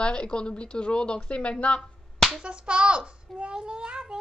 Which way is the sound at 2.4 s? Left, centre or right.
Right.